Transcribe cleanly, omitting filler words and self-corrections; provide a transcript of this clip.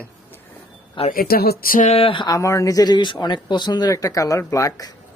আর এটা হচ্ছে আমার নিজেরই অনেক পছন্দের একটা কালার, ব্ল্যাক।